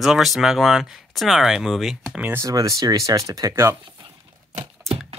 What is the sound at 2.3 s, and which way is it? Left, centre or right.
Speech, right.